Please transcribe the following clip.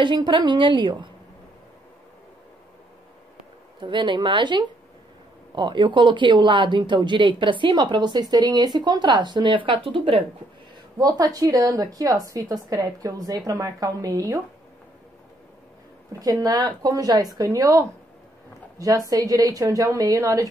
Pra mim ali, ó. Tá vendo a imagem? Ó, eu coloquei o lado, então, direito pra cima, ó, pra vocês terem esse contraste, não ia ficar tudo branco. Vou tá tirando aqui, ó, as fitas crepe que eu usei pra marcar o meio. Porque como já escaneou, já sei direitinho onde é o meio na hora de